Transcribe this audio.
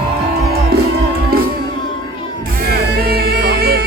2 ทุ่ม